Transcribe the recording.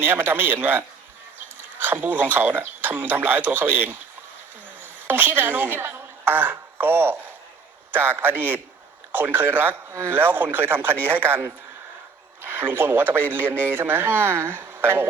เนี้ยมันทำให้เห็นว่า คำพูดของเขาน่ะทำร้ายตัวเขาเอง ลุงคิดอะลุงคิดว่า อ่ะก็ จากอดีตคนเคยรัก แล้วคนเคยทำคดีให้กัน ลุงพลบอกว่าจะไปเรียนเนใช่ไหม แต่บอก